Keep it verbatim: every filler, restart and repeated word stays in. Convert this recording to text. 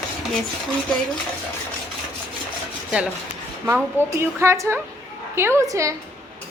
Gas ફૂલ કર્યું. ચલો, માં હું પોપિયું ખા છો? કેવું છે?